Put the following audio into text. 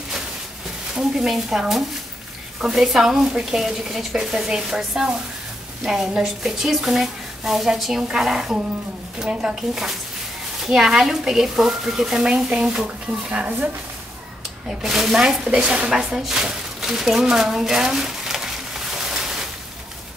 Um pimentão. Comprei só um porque o dia que a gente foi fazer porção, noite do petisco, né? Aí já tinha um pimentão aqui em casa. Aqui alho, peguei pouco porque também tem um pouco aqui em casa. Aí eu peguei mais pra deixar pra bastante tempo. Aqui tem manga.